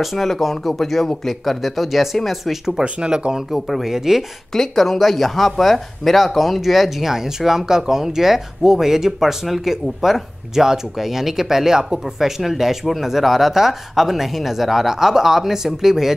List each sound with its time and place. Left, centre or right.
0.0 s speech: centre
2.8 s speech: right
3.5 s speech: centre
4.5 s speech: centre